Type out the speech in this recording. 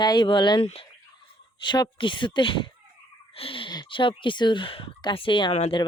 তাই বলেন, সব কিছুতে সব কিছুর কাছেই আমাদের।